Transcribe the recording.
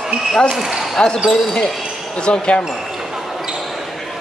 That's a blatant hit. It's on camera.